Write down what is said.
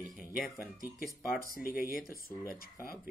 हैं। यह पंक्ति किस पाठ से ली गई है? तो सूरज का।